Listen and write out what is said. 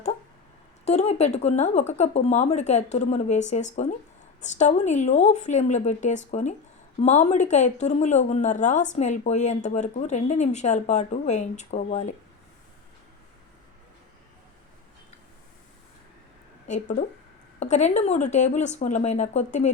తురిమి పెట్టుకున్న 1 కప్పు మామిడికాయ తురుమును వేసేసుకొని స్టవ్ని లో ఫ్లేమ్లో పెట్టేసుకొని మామిడికాయ తురుములో ఉన్న రా స్మెల్ పోయేంత వరకు 2 నిమిషాల పాటు వేయించుకోవాలి. ఇప్పుడు ఒక 2-3 టేబుల్ స్పూన్లమైన కొత్తిమీర.